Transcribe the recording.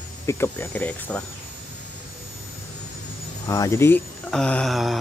Pickup ya, Carry Extra. Nah, jadi.